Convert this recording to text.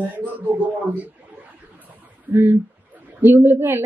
இவங்களுக்கும். ம், இவங்களுக்கும்.